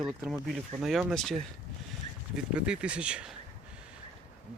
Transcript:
Електромобілів по наявності від 5 тисяч.